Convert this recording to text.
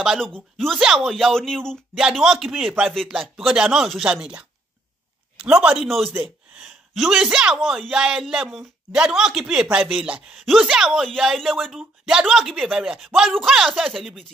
Balógun. You see àwọn ìyá onírú, they are the one keeping a private life because they are not on social media. Nobody knows them. You will see àwọn ìyá ẹlẹ́mu, they are the one keeping a private life. You see àwọn ìyá eléwédú, they are the one keeping a private life. But you call yourself a celebrity.